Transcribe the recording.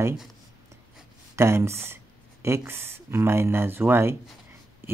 Times x minus y.